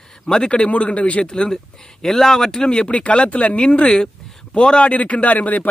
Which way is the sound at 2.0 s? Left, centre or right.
Centre.